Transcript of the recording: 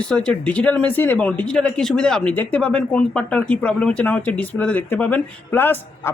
হচ্ছে digital machine এবং ডিজিটালের কী সুবিধা আপনি দেখতে পাবেন কোন পার্টটার কী প্রবলেম হচ্ছে না হচ্ছে ডিসপ্লেতে দেখতে পাবেন। প্লাস।